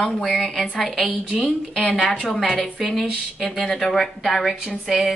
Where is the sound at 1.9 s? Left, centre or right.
Left.